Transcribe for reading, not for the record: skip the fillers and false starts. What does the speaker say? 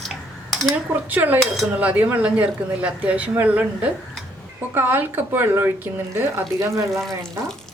ഞാൻ കുറച്ച് വെള്ളം ചേർക്കുന്നുള്ളൂ, അധികം വെള്ളം ചേർക്കുന്നില്ല. അത്യാവശ്യം വെള്ളമുണ്ട്. അപ്പോൾ 1/4 കപ്പ് വെള്ളം ഒഴിക്കുന്നുണ്ട്, അധികം വെള്ളം വേണ്ട.